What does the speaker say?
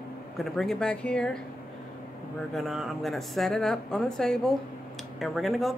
I'm gonna bring it back here. I'm gonna set it up on the table and we're gonna go